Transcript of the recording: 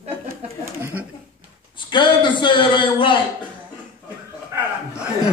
Scared to say it ain't right.